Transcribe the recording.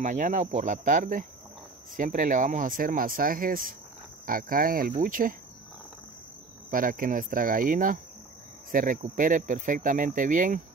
Mañana o por la tarde siempre le vamos a hacer masajes acá en el buche para que nuestra gallina se recupere perfectamente bien.